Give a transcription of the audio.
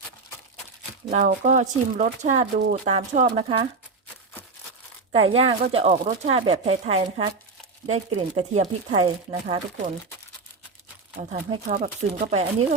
เราก็ชิมรสชาติดูตามชอบนะคะ ไก่ย่างก็จะออกรสชาติแบบไทยๆนะคะ ได้กลิ่นกระเทียมพริกไทยนะคะ ทุกคน เราทำให้เขาแบบซึมเข้าไป อันนี้ก็